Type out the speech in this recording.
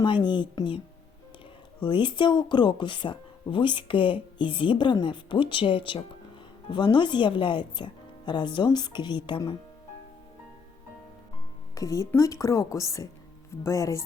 Різноманітні. Листя у крокуса вузьке і зібране в пучечок. Воно з'являється разом з квітами. Квітнуть крокуси в березні.